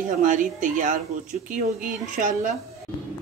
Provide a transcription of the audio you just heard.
हमारी तैयार हो चुकी होगी इंशाल्लाह।